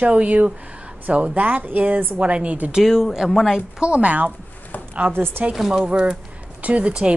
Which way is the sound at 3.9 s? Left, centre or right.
Right.